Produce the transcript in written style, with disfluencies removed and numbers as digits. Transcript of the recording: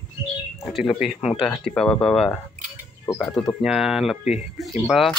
Jadi lebih mudah dibawa-bawa. Buka tutupnya lebih simpel.